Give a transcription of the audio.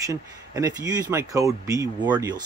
And if you use my code BWARD, you'll